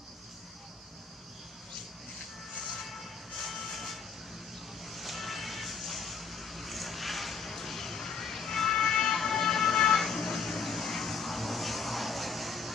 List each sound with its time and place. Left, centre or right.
2.7 s music: centre
4.8 s vehicle: centre